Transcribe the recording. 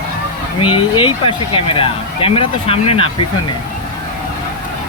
আমি এই পাশে ক্যামেরা, ক্যামেরা তো সামনে না, পিছনে।